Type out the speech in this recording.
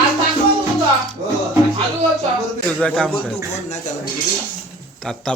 तुझं काम कर. आता.